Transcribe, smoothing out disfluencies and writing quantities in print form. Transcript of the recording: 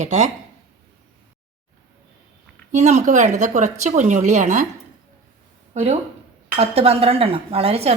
ഇനി നമുക്ക് വേണ്ടത് കുറച്ച് കുഞ്ഞുള്ളിയാണ്. ഒരു 10-12 എണ്ണം, വളരെ ചെറു.